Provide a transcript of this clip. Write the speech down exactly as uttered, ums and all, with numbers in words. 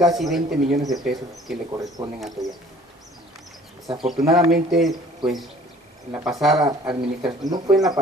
Casi veinte millones de pesos que le corresponden a Atoyac. Desafortunadamente, pues, en la pasada administración, no fue en la